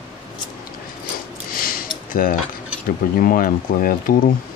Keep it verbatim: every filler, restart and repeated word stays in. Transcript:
Так, приподнимаем клавиатуру.